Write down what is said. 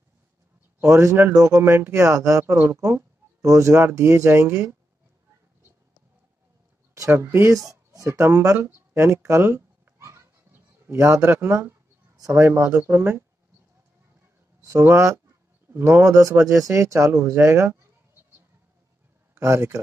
Original document के आधार पर उनको रोजगार दिए जाएंगे। 26 सितंबर यानी कल, याद रखना, सवाई माधोपुर में सुबह 9-10 बजे से चालू हो जाएगा कार्यक्रम।